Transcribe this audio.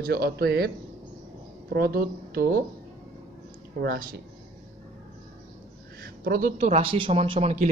যে অতএব প্রদত্ত রাশি সমান সমান কি?